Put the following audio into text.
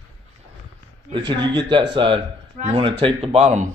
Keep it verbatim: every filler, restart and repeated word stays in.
Richard, you get that side. You want to tape the bottom.